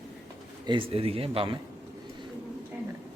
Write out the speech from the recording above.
এই এদিকে বামে।